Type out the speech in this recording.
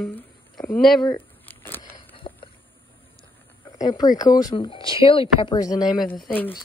I've never... They're pretty cool. Some chili peppers, the name of the things.